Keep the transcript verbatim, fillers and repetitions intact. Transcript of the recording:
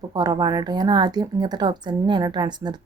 കുറവാണ് കേട്ടോ. ഞാൻ ആദ്യം ഇങ്ങനത്തെ ടോപ്സ് തന്നെയാണ് ട്രാൻസ്.